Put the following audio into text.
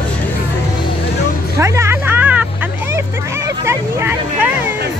Kölle Alaaf am 11.11. hier in Köln.